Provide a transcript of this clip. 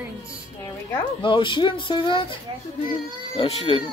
There we go. No, she didn't say that. Yes, she did. No, she didn't.